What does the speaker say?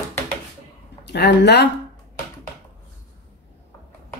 عندنا.